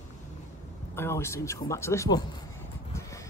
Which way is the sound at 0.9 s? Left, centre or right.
Centre.